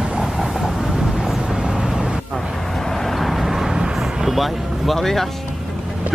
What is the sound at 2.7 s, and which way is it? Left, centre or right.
Vehicle, centre.